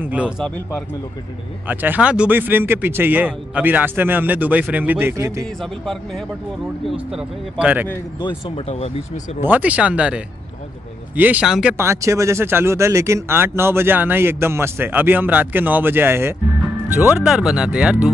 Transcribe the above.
Glow. ज़ाबिल park में located है ये। अच्छा हाँ, दुबई फ्रेम के पीछे ही है। हाँ, अभी रास्ते में हमने दुबई फ्रेम भी देख ली थी। ज़ाबिल पार्क में है, बट वो रोड के उस तरफ है। ये पार्क में दो हिस्सों में बटा हुआ है, बीच में से रोड। बहुत ही शानदार है। बहुत जबरदस्त। ये शाम के 5-6 बजे से चालू होता है, लेकिन 8-9 बजे आना ही एकदम मस्त है। अभी हम रात के 9 बजे आए हैं। जोरदार बनाते यार।